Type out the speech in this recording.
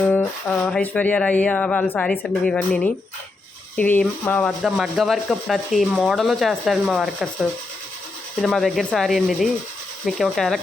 ఐశ్వర్య రాయ్ వాళ్ళ శారీస్ అండి ఇవన్నీ. ఇవి మా వద్ద మగ్గ వర్క్ ప్రతి మోడల్ చేస్తారండి మా వర్కర్స్. ఇది మా దగ్గర శారీ అండి. ఇది మీకు ఒకవేళ.